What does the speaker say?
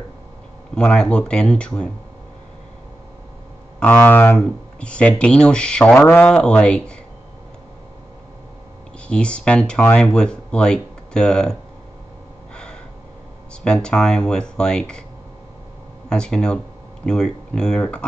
When I looked into him. Zdeno Chara, like, he spent time with, like, as you know, New York.